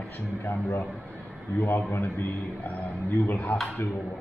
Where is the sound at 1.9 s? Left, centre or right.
Left.